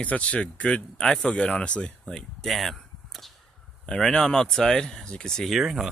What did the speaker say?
Such a good, I feel good, honestly. Like, damn. And right now I'm outside, as you can see here.